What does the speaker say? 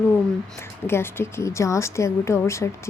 Gastric ಜಾಸ್ತಿ ಆಗಿಬಿಟ್ಟು outside.